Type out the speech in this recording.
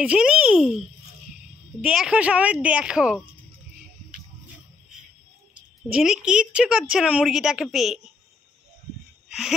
ঝিনি দেখো, সবাই দেখো, ঝিনি কিচ্ছু করছে না মুরগিটাকে পেয়ে।